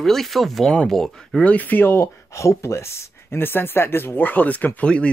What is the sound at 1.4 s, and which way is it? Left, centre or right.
Speech, left.